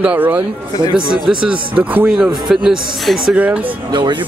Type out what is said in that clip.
Run. Like this is the queen of fitness Instagrams. Yo, where'd you